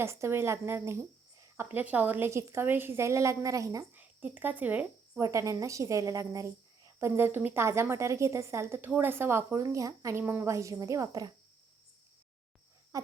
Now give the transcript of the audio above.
जास्त वेळ लागणार नाही. आपल्या फ्लॉवरला जितका वेळ शिजायला लागणार आहे ना तितकाच वेळ वाटाण्यांना शिजायला लागणार आहे. पण जर तुम्ही ताजा मटार घेत असाल तर थोडासा वाफळून घ्या आणि मग भाजीमध्ये वापरा.